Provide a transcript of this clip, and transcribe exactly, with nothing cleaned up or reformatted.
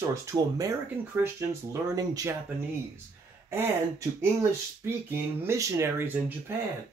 To American Christians learning Japanese and to English-speaking missionaries in Japan.